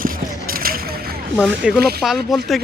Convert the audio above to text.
মানে এগুলো পাল বলতে।